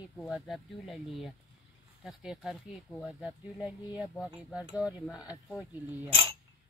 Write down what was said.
کو از عبدالعلیه، تخت قرخی کو از عبدالعلیه، باغی بردار ما از خوجلیه.